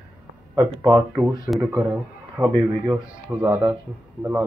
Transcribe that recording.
अभी पार्ट 2 शुरू करें। अभी वीडियो ज़्यादा बना।